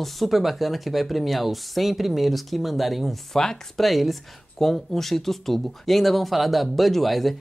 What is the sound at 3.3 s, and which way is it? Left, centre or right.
Speech, centre.